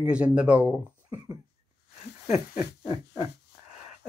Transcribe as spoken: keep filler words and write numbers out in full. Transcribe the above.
Fingers in the bowl.